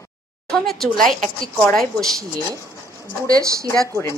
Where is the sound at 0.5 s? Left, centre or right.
Centre.